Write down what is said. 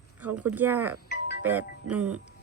ของคุณย่า81